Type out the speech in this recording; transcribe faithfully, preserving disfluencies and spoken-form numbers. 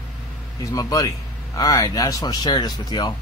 He's my buddy. Alright, I just want to share this with y'all.